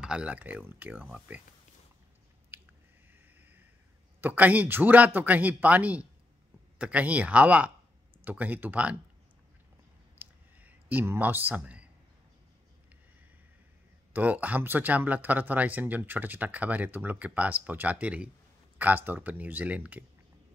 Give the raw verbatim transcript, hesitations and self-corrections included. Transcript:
हालत है उनके वहाँ पे। तो कहीं झूरा, तो कहीं पानी, तो कहीं हवा, तो कहीं तूफान, ये मौसम है। तो हम सोचा हम थोड़ा थोड़ा ऐसे जो छोटा छोटा खबर है तुम लोग के पास पहुंचाते रही, खास तौर पर न्यूजीलैंड के।